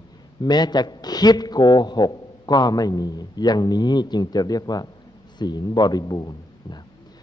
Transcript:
แม้จะคิดโกหกก็ไม่มี อย่างนี้จึงจะเรียกว่าศีลบริบูรณ์นะ